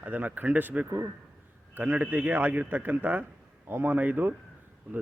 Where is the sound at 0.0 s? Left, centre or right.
Right.